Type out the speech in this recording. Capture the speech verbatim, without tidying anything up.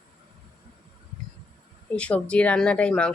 এই সবজি রান্নাটাই মাংস।